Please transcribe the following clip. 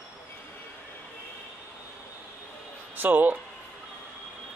So.